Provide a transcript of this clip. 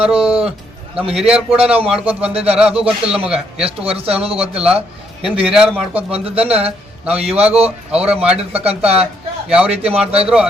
ನಮ್ಮ ಹಿರಿಯರು ಕೂಡ ನಾವು ಮಾಡ್ಕೊತ ಬಂದಿದ್ದಾರೆ. ಅದು ಗೊತ್ತಿಲ್ಲ ನಮಗೆ, ಎಷ್ಟು ವರ್ಷ ಅನ್ನೋದು ಗೊತ್ತಿಲ್ಲ. ಹಿಂದೆ ಹಿರಿಯರು ಮಾಡ್ಕೊತ ಬಂದಿದ್ದನ್ನು ನಾವು ಇವಾಗೂ ಅವರ ಮಾಡಿರ್ತಕ್ಕಂಥ ಯಾವ ರೀತಿ ಮಾಡ್ತಾಯಿದ್ರು.